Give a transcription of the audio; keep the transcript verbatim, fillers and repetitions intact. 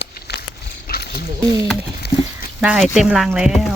นี่ ได้เต็มรังแล้ว